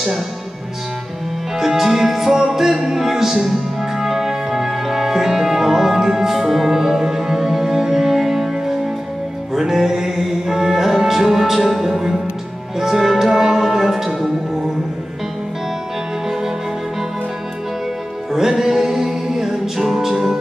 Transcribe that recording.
Sounds, the deep forbidden music they've been longing for. Renee and Georgette Magritte with their dog after the war. Renee and Georgette.